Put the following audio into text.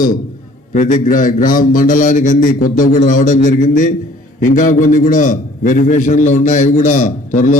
ప్రతి గ్రామ మండలానికి అన్ని కొత్త కూడా రావడం జరిగింది. ఇంకా కొన్ని కూడా వెరిఫికేషన్లో ఉన్నాయి, అవి కూడా త్వరలో.